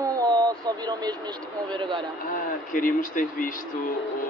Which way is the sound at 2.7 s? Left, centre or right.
Left.